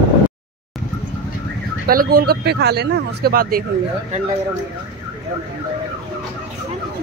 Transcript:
पहले गोलगप्पे खा लेना, उसके बाद देखेंगे। ठंडा गरम।